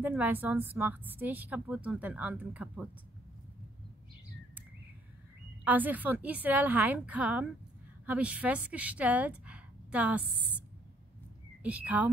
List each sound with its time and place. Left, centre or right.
0.0 s a woman's voice: centre
5.6 s a woman's voice: centre
11.6 s speech: centre